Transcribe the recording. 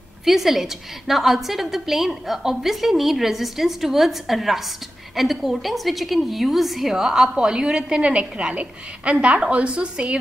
Fuselage. Now outside of the plane obviously need resistance towards rust, and the coatings which you can use here are polyurethane and acrylic, and that also save